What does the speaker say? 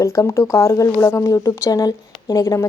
Welcome to கார்கள் உலகம் YouTube channel. இன்றைக்கி நம்ம